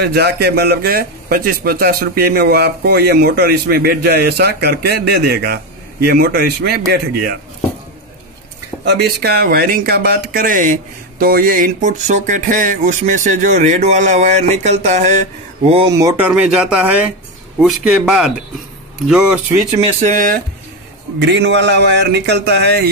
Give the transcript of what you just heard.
जाके मतलब के 25-50 रुपये में वो आपको ये मोटर इसमें बैठ जाए ऐसा करके दे देगा। ये मोटर इसमें बैठ गया। अब इसका वायरिंग का बात करें तो ये इनपुट सॉकेट है, उसमें से जो रेड वाला वायर निकलता है वो मोटर में जाता है। उसके बाद जो स्विच में से ग्रीन वाला वायर निकलता है।